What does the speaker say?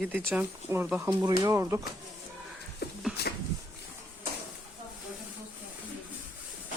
Gideceğim. Orada hamuru yoğurduk.